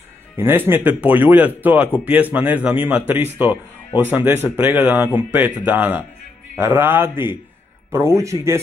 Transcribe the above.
I ne smijete poljuljati to ako pjesma, ne znam, ima 380 pregleda nakon 5 dana. Radi, prouči gdje.